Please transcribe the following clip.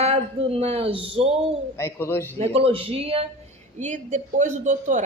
Na ecologia. Na ecologia e depois o doutorado.